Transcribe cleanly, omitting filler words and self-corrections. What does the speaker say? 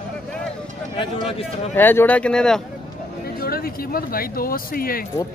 ایہہ جوڑا کس طرح؟ ایہہ جوڑا کنے دا؟ ایہہ جوڑے دی قیمت بھائی 280 ہے۔ اوہ۔